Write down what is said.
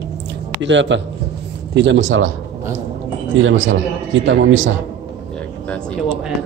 Tidak apa, tidak masalah. Tidak masalah. Kita mau misah. Ya, kita sih.